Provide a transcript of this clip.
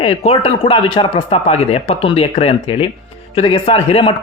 ಕೋರ್ಟಲ್ಲಿ ಕೂಡ ಆ ವಿಚಾರ ಪ್ರಸ್ತಾಪ ಆಗಿದೆ, 71 ಎಕರೆ ಅಂತ ಹೇಳಿ. ಜೊತೆಗೆ SR Hiremath.